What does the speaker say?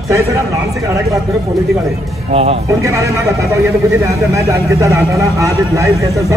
चाहे सर आप राम सिंह आड़ा की बात करो, पॉलिटी वाले, उनके बारे में मैं बताता हूँ, ये तो मुझे जानते, मैं जितना जानता हूँ ना, आज लाइव सेशन सब।